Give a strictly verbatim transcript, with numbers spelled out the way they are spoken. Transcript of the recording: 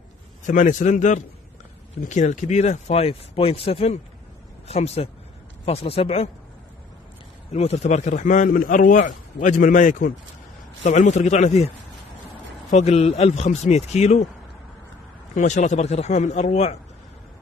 ثمانية سلندر، الماكينة الكبيرة خمسة فاصلة سبعة، خمسة فاصلة سبعة. الموتر تبارك الرحمن من أروع وأجمل ما يكون. طبعا الموتر قطعنا فيه فوق ال ألف وخمسمية كيلو، وما شاء الله تبارك الرحمن من أروع.